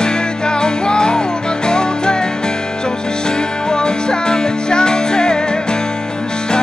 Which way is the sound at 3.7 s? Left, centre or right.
Left.